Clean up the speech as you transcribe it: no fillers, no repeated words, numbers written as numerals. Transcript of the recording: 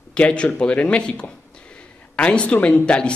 ¿Qué ha hecho el poder en México? Ha instrumentalizado.